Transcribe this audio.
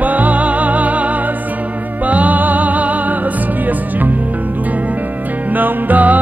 Paz, paz que este mundo não dá.